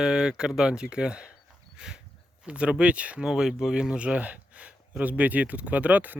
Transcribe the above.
Кардан тільки зробити новий, бо він вже розбитий тут квадрат.